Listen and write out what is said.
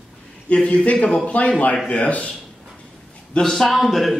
If you think of a plane like this, the sound that it